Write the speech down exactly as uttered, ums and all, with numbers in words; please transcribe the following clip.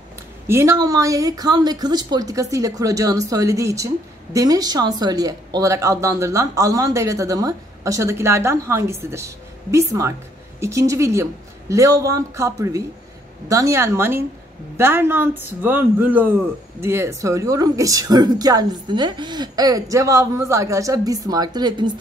Yeni Almanya'yı kan ve kılıç politikası ile kuracağını söylediği için Demir Şansölye olarak adlandırılan Alman devlet adamı aşağıdakilerden hangisidir? Bismarck, ikinci. William, Leo von Caprivi, Daniel Manin, Bernhard von Bülow diye söylüyorum, geçiyorum kendisini. Evet, cevabımız arkadaşlar Bismarck'tır. Hepiniz